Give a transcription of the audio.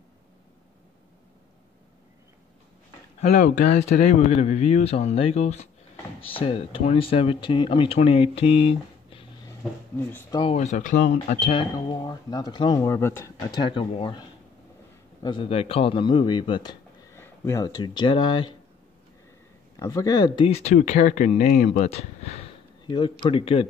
Hello guys, today we're going to reviews on Lego set 2018 new Star Wars A Clone Attack War, not the Clone War, but Attack of War. That's what they call the movie, but we have two Jedi. I forget these two character name, but he looked pretty good.